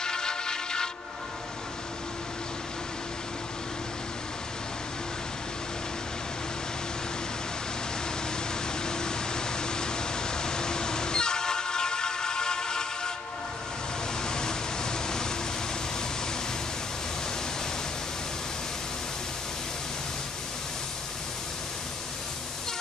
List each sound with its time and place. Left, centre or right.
0.0 s vehicle: centre
8.8 s a sound: centre
14.2 s vehicle: centre